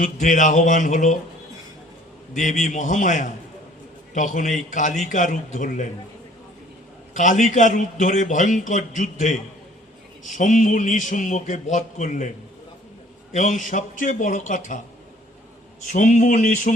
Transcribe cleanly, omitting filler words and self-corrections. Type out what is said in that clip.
যুদ্ধের আহ্বান হলো। দেবী মহামায়া তখন এই কালিকা রূপ ধরলেন। কালিকা রূপ ধরে ভয়ঙ্কর যুদ্ধে শম্ভু নিশুম্ভকে বধ করলেন। এবং সবচেয়ে বড় কথা, শম্ভু নিশুম্ভ।